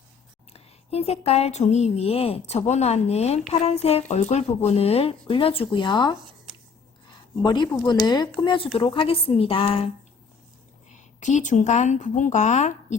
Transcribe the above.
흰 색깔 종이 위에 접어놓았는 파란색 얼굴 부분을 올려주고요. 머리 부분을 꾸며주도록 하겠습니다. 귀 중간 부분과